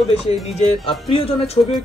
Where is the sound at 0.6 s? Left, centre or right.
Centre.